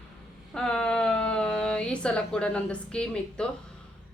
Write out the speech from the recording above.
ಈ ಸಲ ಕೂಡ ನಂದು ಸ್ಕೀಮ್ ಇತ್ತು.